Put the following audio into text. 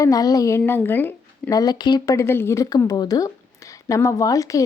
நல்ல எண்ணங்கள், நல்ல கீழ்ப்படிதல் இருக்கும்போது நம்ம வாழ்க்கையில்.